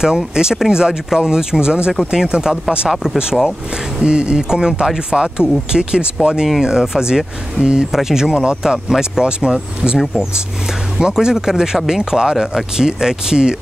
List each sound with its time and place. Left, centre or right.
0.0 s speech: centre
2.9 s speech: centre
4.0 s speech: right
7.9 s speech: centre
11.0 s speech: centre